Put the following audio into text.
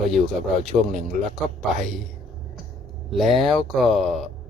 ก็อยู่กับเราช่วงหนึ่งแล้วก็ไป แล้วก็